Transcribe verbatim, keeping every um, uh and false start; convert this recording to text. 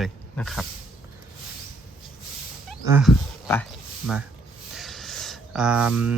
นะครับ อ่ะไป มา อืม